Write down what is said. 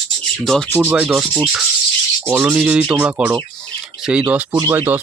10 foot by 10 foot colony যদি তোমরা করো, সেই 10 ফুট বাই 10।